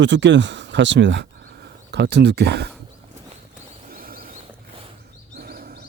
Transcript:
두께는 같습니다. 같은 두께.